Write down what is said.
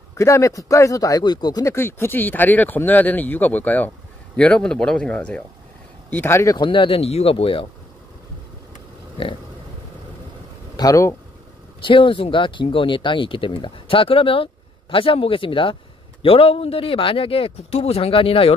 그 다음에 국가에서도 알고 있고. 근데 굳이 이 다리를 건너야 되는 이유가 뭘까요? 여러분들 뭐라고 생각하세요? 이 다리를 건너야 되는 이유가 뭐예요? 네. 바로 최은순과 김건희의 땅이 있기 때문입니다. 자, 그러면 다시 한번 보겠습니다. 여러분들이 만약에 국토부 장관이나